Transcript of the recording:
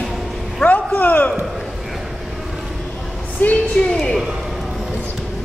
Roku. Shichi.